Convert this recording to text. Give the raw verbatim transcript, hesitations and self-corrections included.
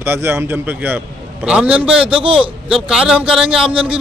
से आमजन पर क्या आमजन पे देखो, जब कार्य हम करेंगे आमजन की।